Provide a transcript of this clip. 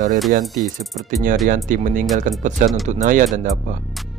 Dari Rianti, sepertinya Rianti meninggalkan pesan untuk Naya dan Dapa.